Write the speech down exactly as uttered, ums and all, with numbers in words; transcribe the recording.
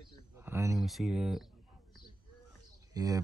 I didn't even see that. Yeah.